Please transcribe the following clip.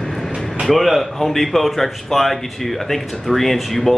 Go to Home Depot, Tractor Supply, get you, I think it's a 3-inch U-bolt.